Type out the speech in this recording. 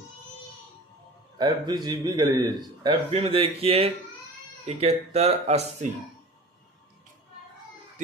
FBGB गली FB में देखिए 71 80।